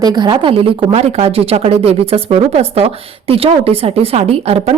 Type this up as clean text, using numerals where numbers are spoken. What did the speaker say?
घरात आलेली कुमारिका जिच्याकडे देवीचं स्वरूप असतं तिच्या ओटीसाठी साडी अर्पण.